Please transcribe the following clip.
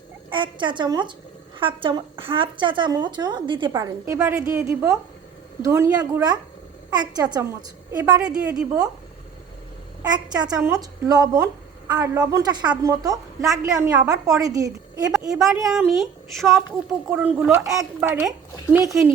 1 চা চামচ, হাফ চা চামচও দিতে পারেন। এবারে দিয়ে দিব ধনিয়া গুঁড়া 1 চা চামচ। এবারে দিয়ে দিব 1 চা চামচ লবণ। আর লবণটা স্বাদ মতো লাগলে আমি আবার পরে দিয়ে দিই। এবারে আমি সব উপকরণগুলো একবারে মেখে নিব।